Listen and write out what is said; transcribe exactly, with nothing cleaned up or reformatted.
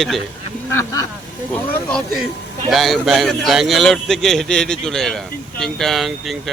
হেঁটে ব্যা- ব্যা- ব্যাঙ্গালোর থেকে হেঁটে হেঁটে চলে এলাম। টিংটাং টিংটাং।